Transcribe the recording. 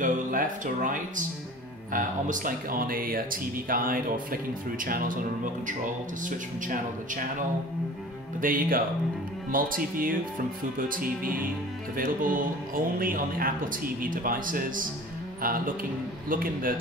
Go left or right, almost like on a TV guide or flicking through channels on a remote control to switch from channel to channel. But there you go. Multiview from FuboTV, available only on the Apple TV devices. Look in the